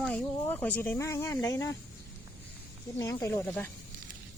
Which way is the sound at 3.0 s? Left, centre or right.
Centre.